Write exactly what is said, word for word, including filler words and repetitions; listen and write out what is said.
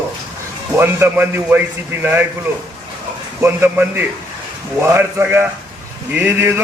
కొంతమంది వైసీపీ నాయకులు, కొంతమంది వరుసగా ఏదేదో.